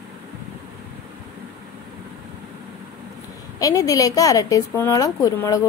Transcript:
ഇനി ഇതിലേക്ക് അര ടീസ്പൂണോളം കുരുമുളക്